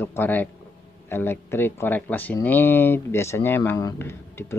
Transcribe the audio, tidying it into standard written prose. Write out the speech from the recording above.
Korek elektrik, korek las ini biasanya emang.